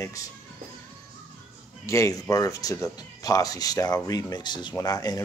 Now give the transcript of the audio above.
Gave birth to the Posse Style remixes when I